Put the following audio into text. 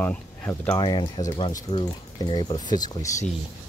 Have the dye in as it runs through, then you're able to physically see.